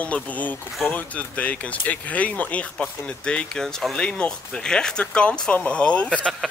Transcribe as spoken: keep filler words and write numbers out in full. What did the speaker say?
Onderbroek, boter dekens. Ik helemaal ingepakt in de dekens. Alleen nog de rechterkant van mijn hoofd.